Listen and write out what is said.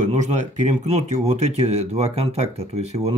Нужно перемкнуть вот эти два контакта, то есть его